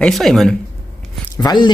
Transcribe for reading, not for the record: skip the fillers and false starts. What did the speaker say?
É isso aí, mano. Vale.